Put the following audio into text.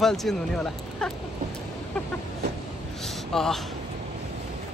Profile change हुने होला।